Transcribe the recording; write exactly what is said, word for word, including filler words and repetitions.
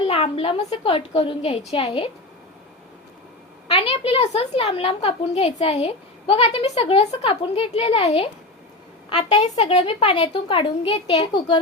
लांब लांब असे कट करून घ्यायचे आहेत आणि आपल्याला असंच लांब लांब कापून घ्यायचं आहे. बघा, आता मी सगळं असं कापून घेतलेलं आहे. आता हे सगळं मी पाण्यातून काढून घेते. कुकर.